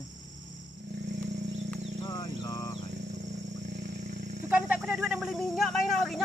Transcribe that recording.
La ilaha illallah. Suka minta kena duit dan beli minyak main hari.